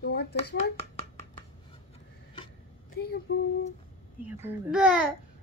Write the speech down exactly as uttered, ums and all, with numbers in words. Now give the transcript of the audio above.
You want this one? Peekaboo. Peekaboo.